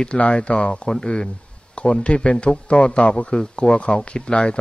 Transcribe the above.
คิดร้ายต่อคนอื่นคนที่เป็นทุกข์โต้ตอบก็คือกลัวเขาคิดร้าย